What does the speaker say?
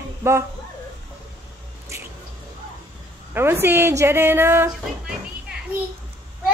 Bo. I want see Jedena.